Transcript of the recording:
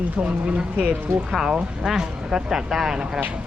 ทงวินเทจภูเขานะก็จัดได้นะครับ